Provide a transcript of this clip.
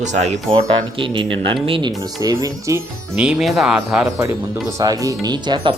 సాగిపోవటానికి, నిన్ను నమ్మి నిన్ను సేవించి నీ మీద ఆధారపడి ముందుకు సాగి నీ చేత.